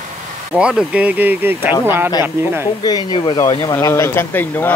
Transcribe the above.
Có được cái cánh hoa đẹp như thế này. Cũng cái như vừa rồi nhưng mà làm cánh trắng tinh đúng không?